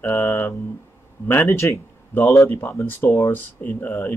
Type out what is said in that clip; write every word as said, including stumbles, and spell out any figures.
um, managing dollar department stores in, uh, in.